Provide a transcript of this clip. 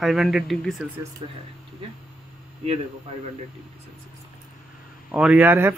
500 degree Celsius पे है, ठीक है। ये देखो 500 डिग्री सेल्सियस और एयर है।